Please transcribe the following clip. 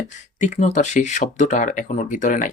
তীক্ষ্ণতার সেই শব্দটা আর এখন ওর ভিতরে নাই।